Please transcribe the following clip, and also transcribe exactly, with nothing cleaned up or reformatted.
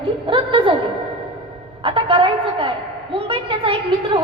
ती रद्द झाली. आता करायचं काय? मुंबईत त्याचा एक मित्र.